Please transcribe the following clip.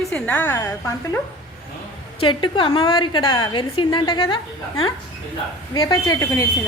వెలిసిందా పంతులు? చెట్టుకు అమ్మవారు ఇక్కడ వెలిసిందంట కదా, వేప చెట్టుకు నిలిచింది.